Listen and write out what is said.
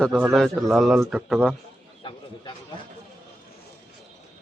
তো ভালো হয়েছে, লাল লাল টকটকা।